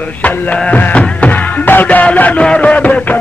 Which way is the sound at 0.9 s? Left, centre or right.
Left.